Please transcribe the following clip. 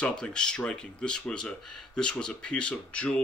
Something striking. This was a piece of jewelry.